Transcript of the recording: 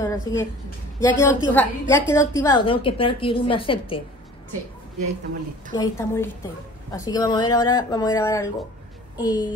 Así que ya quedó activado, tengo que esperar que YouTube me acepte. Sí, y ahí estamos listos. Y ahí estamos listos. Así que vamos a ver ahora, vamos a grabar algo. Y